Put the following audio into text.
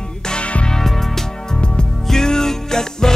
You got love.